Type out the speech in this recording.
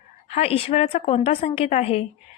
हा ईश्वराचा कोणता संकेत आहे?